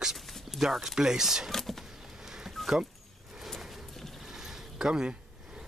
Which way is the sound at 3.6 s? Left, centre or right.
Centre.